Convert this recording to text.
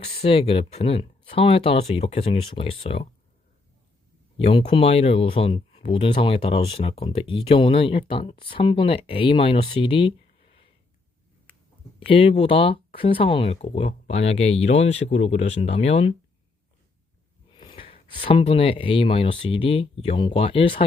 X의 그래프는 상황에 따라서 이렇게 생길 수가 있어요. 0,1을 우선 모든 상황에 따라서 지날 건데 이 경우는 일단 3분의 a-1이 1보다 큰 상황일 거고요. 만약에 이런 식으로 그려진다면 3분의 a-1이 0과 1 사이.